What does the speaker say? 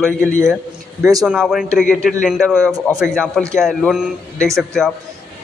के लिए है। Based on our integrated lender of example क्या है, लोन देख सकते हो आप।